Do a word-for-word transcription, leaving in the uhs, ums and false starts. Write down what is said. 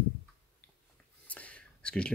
Est-ce que je l'ai?